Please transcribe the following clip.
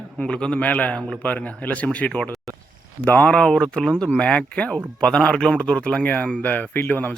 உங்களுக்கு வந்து மேலே உங்களுக்கு பாருங்கள், எல்லாம் சிமெண்ட் ஷீட் ஓடுது. தாராபுரத்துலேருந்து மேற்க ஒரு 16 கிலோமீட்டர் தூரத்துலங்க அந்த ஃபீல்டு வந்து.